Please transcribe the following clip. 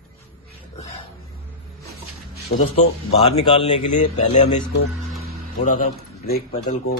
तो दोस्तों बाहर निकालने के लिए पहले हमें इसको थोड़ा सा ब्रेक पेडल को।